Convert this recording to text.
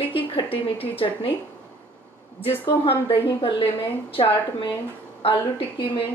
की खट्टी मीठी चटनी, जिसको हम दही भल्ले में, चाट में, आलू टिक्की में।